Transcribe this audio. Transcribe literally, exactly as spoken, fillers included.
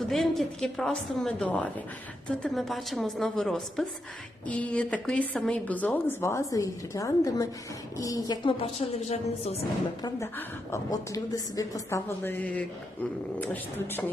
Будинки такі просто медові. Тут ми бачимо знову розпис і такий самий бузок з вазою і гірляндами. І як ми бачили вже внизу з вами, правда, от люди собі поставили м, штучні.